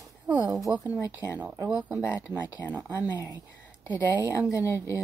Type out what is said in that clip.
Hello, welcome to my channel, or welcome back to my channel. I'm Mary. Today I'm going to do